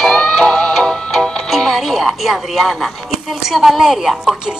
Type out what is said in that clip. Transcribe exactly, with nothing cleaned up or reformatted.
Η Μαρία, η Ανδριάνα, η Θέλσια Βαλέρια, ο Κυριάκος.